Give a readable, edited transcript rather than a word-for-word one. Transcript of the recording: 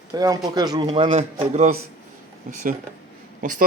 То я вам покажу, у мене якраз ось.